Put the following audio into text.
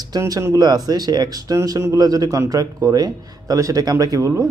এক্সটেনশনগুলো আছে, সেই এক্সটেনশনগুলো যদি কন্ট্রাক্ট করে তাহলে সেটাকে আমরা কি বলবো?